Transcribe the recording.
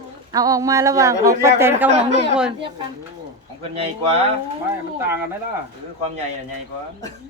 เอาออกมาระหว่างของป้าแตนกับของลุงพล ของเพิ่นใหญ่กว่า ไม่ มันต่างกันไหมล่ะ หรือความใหญ่อะใหญ่กว่า